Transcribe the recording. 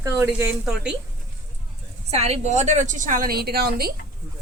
Design తోటి sari border వచ్చి చాలా నీట్గా ఉంది.